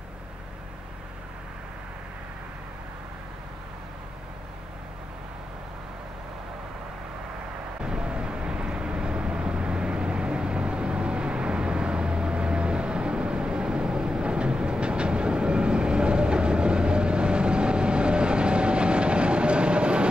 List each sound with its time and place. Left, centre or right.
7.8 s vehicle: right